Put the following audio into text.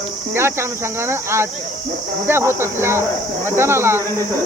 त्याच अनुषंगानं आज उद्या होत असलेल्या मतदानाला.